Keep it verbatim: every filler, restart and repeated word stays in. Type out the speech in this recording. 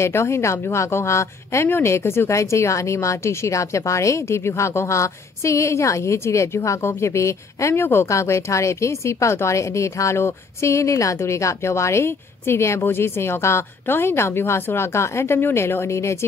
ဒေါ်ဟိန်တောင်ဗျူဟာကုန်းဟာ အမ်းမြို့နယ်ကစုကိုင်းကျေးရွာအနီးမှာတည်ရှိတာဖြစ်ပါတယ်။ ဒီဗျူဟာကုန်းဟာ စစ်ရေးအရအရေးကြီးတဲ့ဗျူဟာကုန်းဖြစ်ပြီး အမ်းမြို့ကိုကာကွယ်ထားတဲ့အပြင် စီးပေါက်သွားတဲ့အနေအထားလို့ စစ်ရေးလေ့လာသူတွေကပြောပါတယ်။ စီဒီအမ်ဗိုလ်ကြီးစင်ရော်က ဒေါ်ဟိန်တောင်ဗျူဟာဆိုတာက အမ်းတမြို့နယ်လုံးအနေနဲ့ကြည့်